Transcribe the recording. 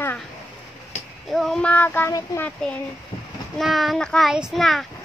Yung mga gamit natin na nakaayos na.